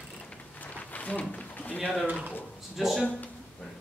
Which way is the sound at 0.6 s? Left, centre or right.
Left.